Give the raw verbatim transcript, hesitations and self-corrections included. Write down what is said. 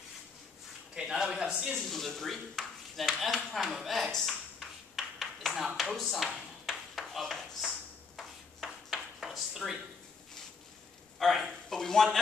Okay, now that we have c is equal to three, then f prime of x is now cosine of x plus three. All right, but we want